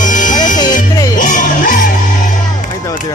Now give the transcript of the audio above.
Parece estrella. Ahí te va a tirar.